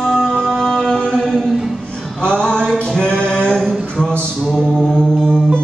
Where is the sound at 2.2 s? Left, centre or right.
Left.